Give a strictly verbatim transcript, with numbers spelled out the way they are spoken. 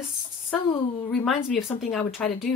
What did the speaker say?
This so reminds me of something I would try to do.